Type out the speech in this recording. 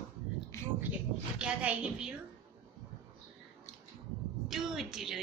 भूख लगी तो क्या खाएगी पीयू? दूध।